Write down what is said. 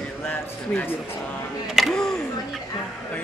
It's really beautiful.